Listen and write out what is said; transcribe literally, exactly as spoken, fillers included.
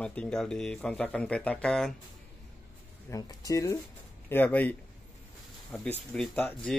Tinggal di kontrakan petakan yang kecil. Ya baik. Habis beli takjil.